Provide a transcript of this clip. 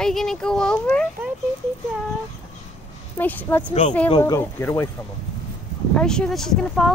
Are you gonna go over? Bye, baby duck. Let's stay a little bit. Go. Get away from him. Are you sure that she's gonna follow?